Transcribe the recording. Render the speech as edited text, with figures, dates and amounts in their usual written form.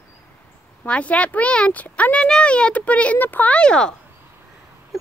Watch that branch. Oh, no, no, you have to put it in the pile. You